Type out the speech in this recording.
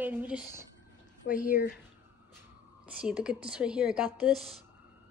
Let me just, right here, let's see, look at this right here. I got this.